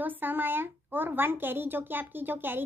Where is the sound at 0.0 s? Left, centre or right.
Right.